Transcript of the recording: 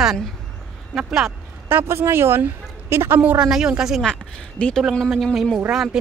Na flat. Tapos ngayon, pinakamura na yun kasi nga dito lang naman yung may mura.